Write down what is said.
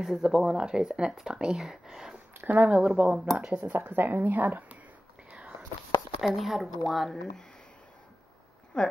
This is the bowl of nachos and it's tiny. I'm having a little bowl of nachos and stuff because I only had one, or